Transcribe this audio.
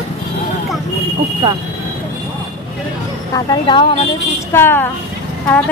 উক্কা। তাড়াতাড়ি দাও আমাদের ফুচকা, তাড়াতাড়ি।